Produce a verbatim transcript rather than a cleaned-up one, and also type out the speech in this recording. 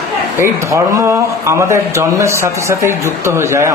এই ধর্ম আমাদের জন্মের সাথে সাথেই যুক্ত হয়ে যায়।